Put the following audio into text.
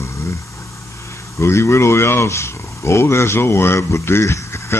Cause he went on y'all, oh, that's somewhere, but they.